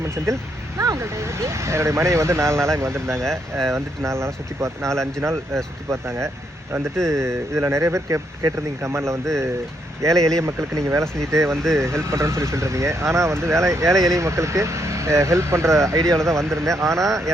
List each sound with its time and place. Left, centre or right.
0.8 s speech: right
3.2 s speech: centre
3.8 s speech: right